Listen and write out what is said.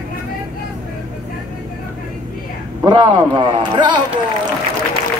Brava! Bravo!